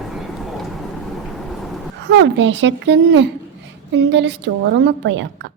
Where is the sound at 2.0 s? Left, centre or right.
Right.